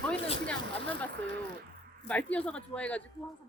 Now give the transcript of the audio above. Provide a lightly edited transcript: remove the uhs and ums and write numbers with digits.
저희는 그냥 맛만 봤어요. 말띠 여사가 좋아해가지고 항상.